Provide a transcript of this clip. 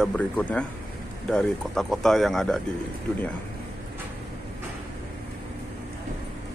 Berikutnya dari kota-kota yang ada di dunia.